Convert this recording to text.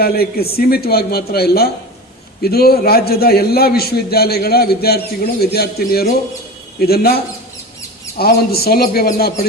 ವಿಶ್ವವಿದ್ಯಾಲಯಕ್ಕೆ ಸೀಮಿತವಾಗಿ ಮಾತ್ರ ಇಲ್ಲ. ಇದು ರಾಜ್ಯದ ಎಲ್ಲ ವಿಶ್ವವಿದ್ಯಾಲಯಗಳ ವಿದ್ಯಾರ್ಥಿಗಳು, ವಿದ್ಯಾರ್ಥಿನಿಯರು ಇದನ್ನ ಆ ಒಂದು ಸೌಲಭ್ಯವನ್ನು.